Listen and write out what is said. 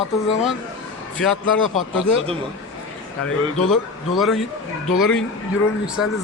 Patladığı zaman fiyatlar da patladı. Patladı mı? Yani doların, euronun yükseldiği.